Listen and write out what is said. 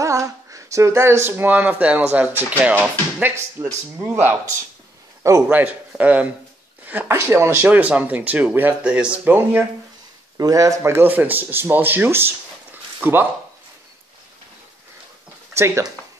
So that is one of the animals I have to take care of. Next, let's move out. Oh, right. Actually, I want to show you something too. We have his bone here. We have my girlfriend's small shoes. Cooper, take them.